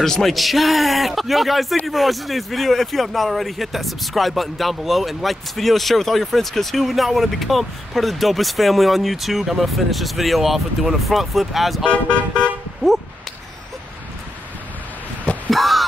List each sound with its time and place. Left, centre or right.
0.0 s speech: centre
11.8 s speech: centre
12.8 s speech: centre
15.5 s a sound: centre